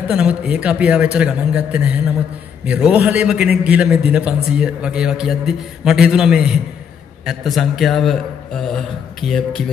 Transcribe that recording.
නමුත් ඒක අපි ආව එච්චර ගණන් ගත්තේ නැහැ. නමුත් මේ රෝහලේම කෙනෙක් ගිහිලා මේ දින 500 වගේ ඒවා කියද්දි මට හිතුණා මේ ඇත්ත සංඛ්‍යාව කිව.